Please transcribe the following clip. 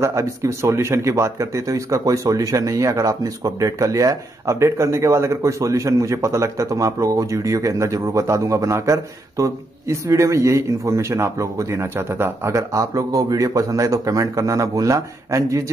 अब इसकी सॉल्यूशन की बात करते हैं तो इसका कोई सॉल्यूशन नहीं है। अगर आपने इसको अपडेट कर लिया है, अपडेट करने के बाद अगर कोई सॉल्यूशन मुझे पता लगता है तो मैं आप लोगों को वीडियो के अंदर जरूर बता दूंगा बनाकर। तो इस वीडियो में यही इन्फॉर्मेशन आप लोगों को देना चाहता था। अगर आप लोगों को वीडियो पसंद आए तो कमेंट करना ना भूलना। एंड जिस